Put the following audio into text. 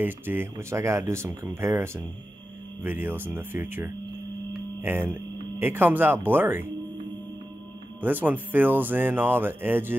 HD, which I gotta do some comparison videos in the future, and it comes out blurry. But this one fills in all the edges.